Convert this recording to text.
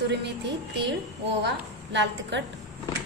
मेथी, तीळ, ओवा, लाल तिखट.